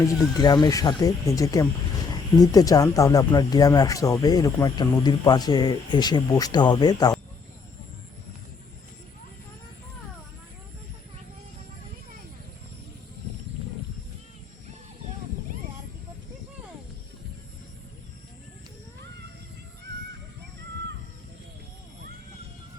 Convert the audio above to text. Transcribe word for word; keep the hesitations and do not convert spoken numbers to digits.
যদি গ্রামের সাথে নিজেকে নিতে চান, তাহলে আপনার গ্রামে আসতে হবে, এরকম একটা নদীর পাশে এসে বসতে হবে। তাহলে।